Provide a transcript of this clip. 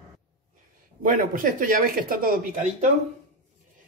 Bueno, pues esto ya veis que está todo picadito.